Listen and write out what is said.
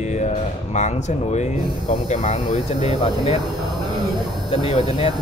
Máng sẽ nối, có một cái máng nối chân D và chân S, chân D và chân S.